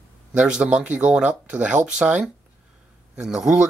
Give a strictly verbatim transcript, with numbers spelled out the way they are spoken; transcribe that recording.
There's the monkey going up to the help sign, and the hula